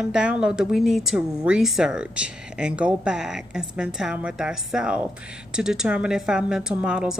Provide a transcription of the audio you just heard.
Download that we need to research and go back and spend time with ourselves to determine if our mental models